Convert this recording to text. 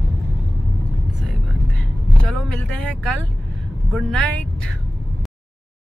सही बात है। चलो मिलते हैं कल, गुड नाइट।